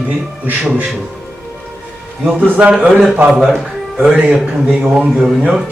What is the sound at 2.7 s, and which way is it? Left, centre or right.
Speech, centre.